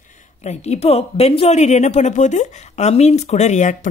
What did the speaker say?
Right, இப்போ benzaldehyde என்ன பண்ண போகுது? அமீன்ஸ் கூட ரியாக்ட்.